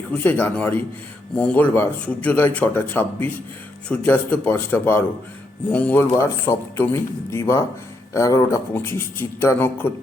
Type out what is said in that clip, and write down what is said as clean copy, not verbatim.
21শে জানুয়ারি মঙ্গলবার, সূর্যোদয় 6টা 26, সূর্যাস্ত 5টা 12। মঙ্গলবার সপ্তমী, দিবা 11টা 25, চিত্রা নক্ষত্র।